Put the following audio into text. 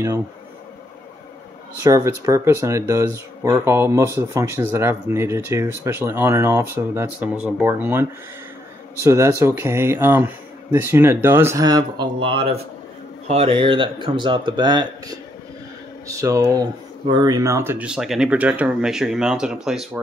serve its purpose, and it does work most of the functions that I've needed to, especially on and off. So that's the most important one. So that's okay. This unit does have a lot of hot air that comes out the back. So wherever you mount it, just like any projector, make sure you mount it in a place where